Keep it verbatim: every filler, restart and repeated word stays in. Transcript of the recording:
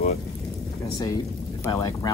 What? I'm gonna say if I like round.